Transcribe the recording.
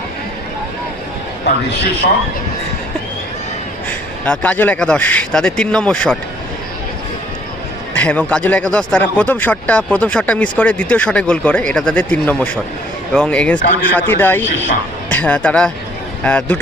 তাদের শেষ শট। কাজল একাদশ তাদের 3 নম্বর শট এবং কাজল একাদশ তারা প্রথম শটটা মিস করে, দ্বিতীয় শটে গোল করে। এটা তাদের 3 নম্বর শট এবং এগেনস্ট সাথী রায় তারা দুটো।